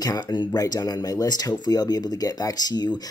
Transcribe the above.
Count and write down on my list. Hopefully I'll be able to get back to you.